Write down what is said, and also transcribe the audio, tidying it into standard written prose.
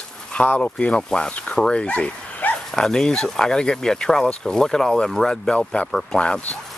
Jalapeno plants, crazy. And these, I got to get me a trellis because look at all them red bell pepper plants.